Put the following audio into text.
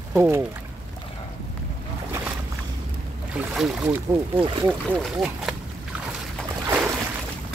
Ô. Ôi, ôi, ôi.